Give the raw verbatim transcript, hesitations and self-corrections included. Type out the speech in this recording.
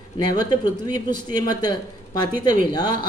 නැවත පෘථිවි පෘෂ්ඨය මත පතිත වෙලා.